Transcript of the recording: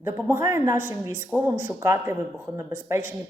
Допомагає нашим військовим шукати вибухонебезпечні.